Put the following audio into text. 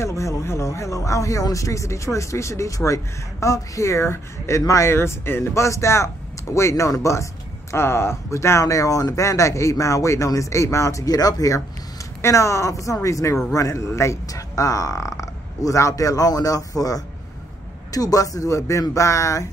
Hello, hello, hello, hello. Out here on the streets of Detroit, Up here at Meijer's in the bus stop, waiting on the bus. Was down there on the Vandyke 8 Mile, waiting on this 8 Mile to get up here. And for some reason they were running late. Was out there long enough for two buses to have been by.